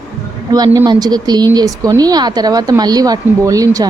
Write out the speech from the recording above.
ఇవన్నీ మంచిగా క్లీన్ చేసుకొని ఆ తర్వాత మళ్ళీ వాటిని బోర్లించాను.